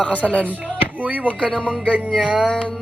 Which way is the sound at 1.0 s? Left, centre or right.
Right.